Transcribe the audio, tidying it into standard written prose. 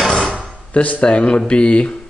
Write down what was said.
This thing would be